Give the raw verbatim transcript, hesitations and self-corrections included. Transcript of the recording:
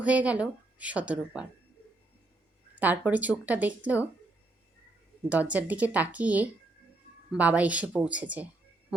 হয়ে গেল শতরূপার। তারপরে চোখটা দেখল দরজার দিকে তাকিয়ে বাবা এসে পৌঁছেছে।